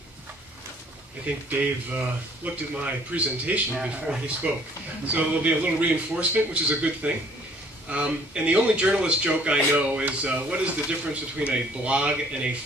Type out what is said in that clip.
I think Dave looked at my presentation before he spoke. So there'll be a little reinforcement, which is a good thing. And the only journalist joke I know is what is the difference between a blog and a